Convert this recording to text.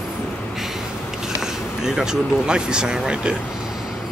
And you got your little Nike sign right there.